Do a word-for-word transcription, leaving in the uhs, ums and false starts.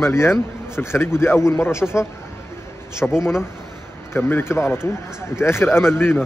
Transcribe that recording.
مليان في الخليج، ودي أول مرة اشوفها. شابوه منى، كملي كده على طول، انت آخر أمل لينا.